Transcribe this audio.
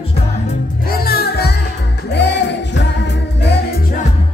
Bit louder. Let it dry, let it dry.